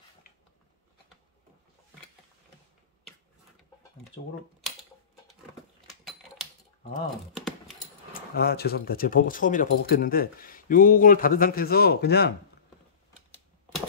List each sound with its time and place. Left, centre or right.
7.3 s typing: centre
8.1 s speech: centre
13.3 s typing: centre